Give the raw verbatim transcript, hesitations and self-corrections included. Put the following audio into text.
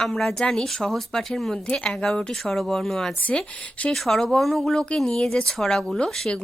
আমরা জানি সহজ পাঠের মধ্যে এগারোটি স্বরবর্ণ আছে, সেই স্বরবর্ণগুলোকে নিয়ে যে ছড়াগুলো সেগুলো।